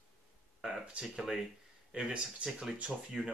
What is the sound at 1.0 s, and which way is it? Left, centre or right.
Speech, centre.